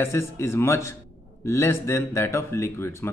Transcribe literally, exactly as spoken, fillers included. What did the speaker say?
Gases is much less than that of liquids.